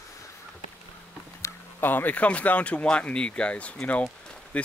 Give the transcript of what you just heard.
It comes down to want and need, guys. You know, they